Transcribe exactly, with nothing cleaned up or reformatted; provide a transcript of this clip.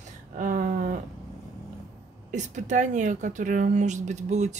А, испытание, которое, может быть, было